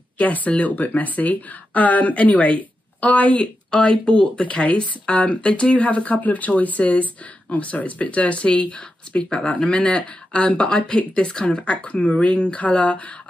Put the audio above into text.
Guess a little bit messy. Anyway, I bought the case. They do have a couple of choices. Oh, sorry, it's a bit dirty. I'll speak about that in a minute. But I picked this kind of aquamarine colour.